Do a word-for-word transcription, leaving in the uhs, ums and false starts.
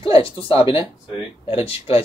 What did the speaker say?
Chiclete, tu sabe, né? Sei. Era de chiclete.